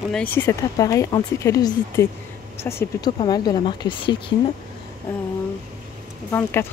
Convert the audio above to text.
On a ici cet appareil anti-callosité. Ça c'est plutôt pas mal de la marque Silkin. 24